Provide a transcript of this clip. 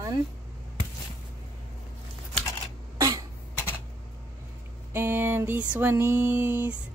And this one is